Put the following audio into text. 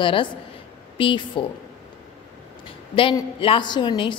Ferrous P4. Then last one is